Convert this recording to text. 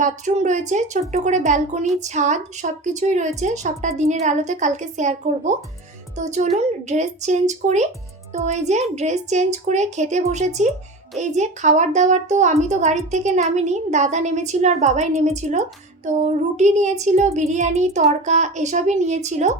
Bathroom রয়েছে, ছোট্ট করে ব্যালকনি, ছাদ সব কিছুই রয়েছে। সবটা দিনের আলোতে কালকে শেয়ার করব। তো চলুন ড্রেস চেঞ্জ করি। তো এই যে ড্রেস চেঞ্জ করে খেতে বসেছি। এই যে খাবার দাবার তো আমি তো গাড়ির থেকে নামিনি, দাদা নেমেছিল আর বাবাই নেমেছিল। তো রুটি নিয়েছিল, বিরিয়ানি, তড়কা এসবই নিয়েছিল।